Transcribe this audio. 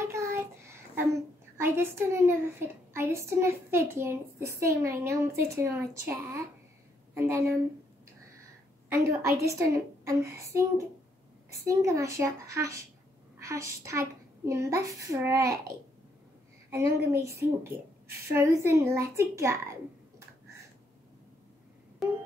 Hi guys, I just done another video. I just done a video and it's the same right now. I'm sitting on a chair, and then I just done sing a mashup hashtag number 3, and I'm gonna be singing Frozen Let It Go.